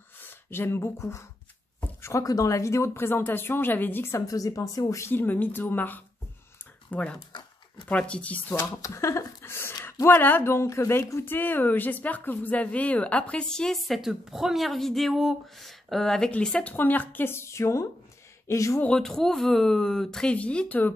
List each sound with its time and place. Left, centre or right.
0.2 s speech: left
2.0 s a sound: left
2.2 s speech: left
4.3 s speech: left
5.1 s a woman's voice: left
8.5 s a woman's voice: left
18.8 s a woman's voice: centre